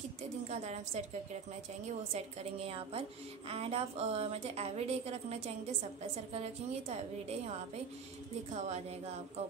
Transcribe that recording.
कितने दिन का अलार्म सेट करके रखना चाहेंगे वो सेट करेंगे यहाँ पर। एंड आप मतलब एवरी डे का रखना चाहेंगे तो सब पर सर्कल रखेंगे तो एवरी डे यहाँ पे लिखा हुआ आ जाएगा आपका।